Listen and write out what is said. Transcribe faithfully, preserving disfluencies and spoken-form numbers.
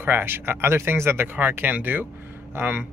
Crash. Uh, other things that the car can do, um,